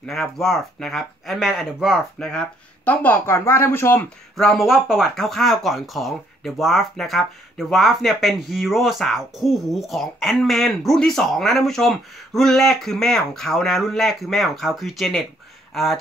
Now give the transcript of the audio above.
นะครับ Wasp นะครับ Ant-Man and the Wasp นะครับ ต้องบอกก่อนว่าท่านผู้ชมเรามาว่าประวัติคร่าวๆก่อนของ The Wasp นะครับ The Wasp เนี่ยเป็นฮีโร่สาวคู่หูของ Ant-Man รุ่นที่ 2 นะท่านผู้ชม รุ่นแรกคือแม่ของเขานะ รุ่นแรกคือแม่ของเขาคือเจเน็ต